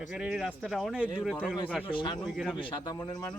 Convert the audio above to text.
এখানে এই রাস্তাটা অনেক দূরে থেকে লোক আসে ওই গ্রামে। সাদা মনের মানুষ।